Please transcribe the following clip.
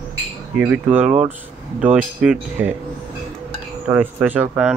ये भी 12 volts 2 speed है। थोड़ा स्पेशल फैन।